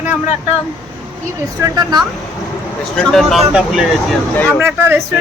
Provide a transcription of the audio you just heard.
আমরা একটা কি রেস্টুরেন্টের নাম? রেস্টুরেন্টের নামটা ভুলে গেছি আমি, যাই হোক। আমরা একটা রেস্টুরেন্ট।